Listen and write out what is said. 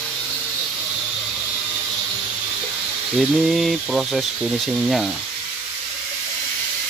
Ini proses finishingnya.